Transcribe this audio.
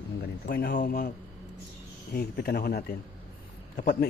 Ng ganito. Okay na ho, hihigpitan na ho natin. Dapat may